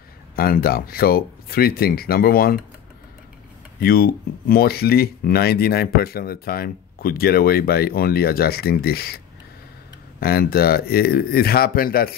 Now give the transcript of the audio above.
and down. So three things. Number one, you mostly 99% of the time could get away by only adjusting this. And it happened that